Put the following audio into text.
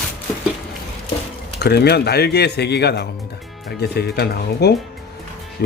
그러면 날개 3개가 나옵니다. 날개 3개가 나오고.